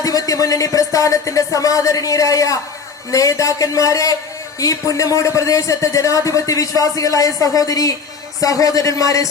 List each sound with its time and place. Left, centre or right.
0.0 s speech: left